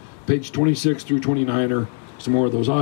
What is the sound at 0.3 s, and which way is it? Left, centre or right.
Speech, left.